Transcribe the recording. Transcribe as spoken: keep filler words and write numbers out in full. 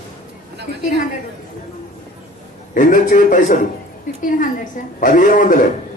Fifteen hundred rupees. ఎన్ని వచ్చాయి పైసలు? Fifteen hundred sir. పదిహేను వందలే.